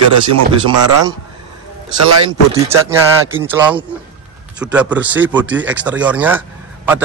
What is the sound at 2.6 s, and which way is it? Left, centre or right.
Speech, centre.